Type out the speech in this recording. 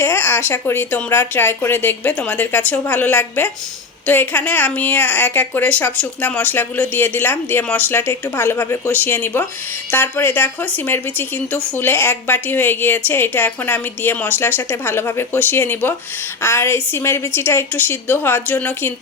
আশা করি তোমরা ট্রাই করে দেখবে, তোমাদের কাছেও ভালো লাগবে। তো এখানে আমি এক এক করে সব শুকনা মশলাগুলো দিয়ে দিলাম, দিয়ে মশলাটা একটু ভালোভাবে কষিয়ে নিব। তারপরে দেখো সিমের বিচি কিন্তু ফুলে এক বাটি হয়ে গিয়েছে। এটা এখন আমি দিয়ে মশলার সাথে ভালোভাবে কষিয়ে নিব। আর এই সিমের বিচিটা একটু সিদ্ধ হওয়ার জন্য কিন্তু